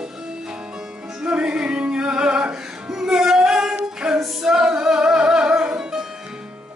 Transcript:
Na minha mente cansada.